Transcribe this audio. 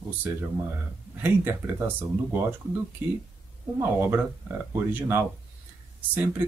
ou seja, uma reinterpretação do gótico, do que uma obra original. Sempre.